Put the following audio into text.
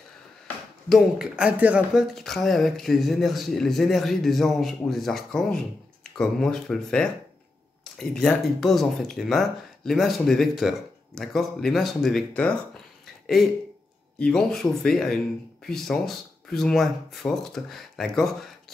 Donc, un thérapeute qui travaille avec les énergies des anges ou des archanges, comme moi je peux le faire, eh bien, il pose en fait les mains. Les mains sont des vecteurs, d'accord? Les mains sont des vecteurs et ils vont chauffer à une puissance plus ou moins forte, d'accord?